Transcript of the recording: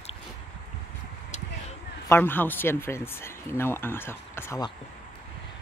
Farmhouse yan, friends. Ginawa ang asawa ko.